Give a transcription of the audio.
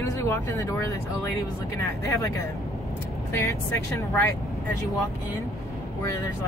Soon as we walked in the door, this old lady was looking at, they have like a clearance section right as you walk in where there's